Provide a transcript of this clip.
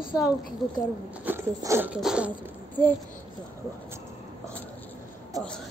Só o que eu quero ver. Vocês querem que eu faça pra você? Ó, ó.